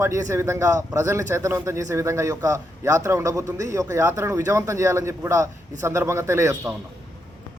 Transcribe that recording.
చేసే విధంగా, ప్రజల్ని చైతన్యవంతం చేసే విధంగా ఈ యొక్క యాత్ర ఉండబోతుంది. ఈ యొక్క యాత్రను విజయవంతం చేయాలని చెప్పి కూడా ఈ సందర్భంగా తెలియజేస్తా ఉన్నాం.